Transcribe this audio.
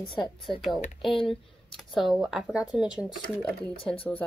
Set to go in. So I forgot to mention two of the utensils.